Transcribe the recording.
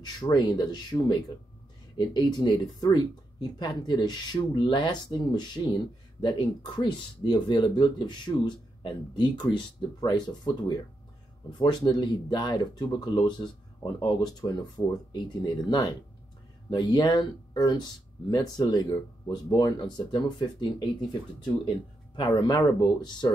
Trained as a shoemaker. In 1883, he patented a shoe-lasting machine that increased the availability of shoes and decreased the price of footwear. Unfortunately, he died of tuberculosis on August 24, 1889. Now, Jan Ernst Matzeliger was born on September 15, 1852 in Paramaribo,